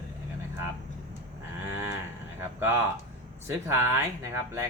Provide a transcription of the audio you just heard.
นะครับ นะครับก็ซื้อขายนะครับแลก